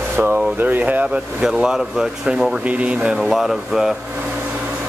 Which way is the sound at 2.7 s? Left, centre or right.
Right.